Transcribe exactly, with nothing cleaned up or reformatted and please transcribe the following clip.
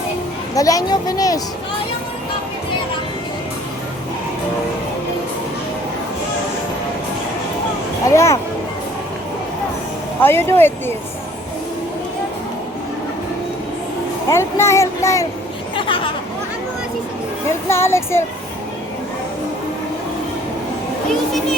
Dalian nyo, finish. Sayang ang kapitera. Alia. How you do it this? Help na, help na, help. Ano nga si Help na, Alex, help. Ayusin niyo.